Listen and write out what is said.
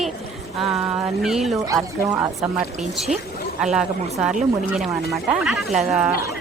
నీళ్ళు అర్ఘం సమర్పించి అలాగ 3 సార్లు మునిగినాం అనమాట. ఇట్లాగా.